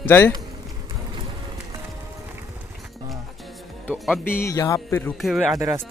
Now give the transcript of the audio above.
जाइए। तो अभी यहाँ पे रुके हुए आधे रास्ते।